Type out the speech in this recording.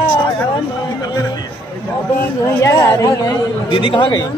दीदी कहाँ गई?